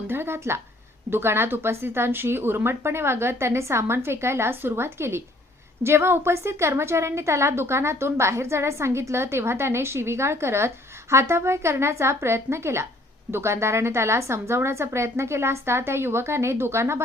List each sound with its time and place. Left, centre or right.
0.1 s a woman's voice: right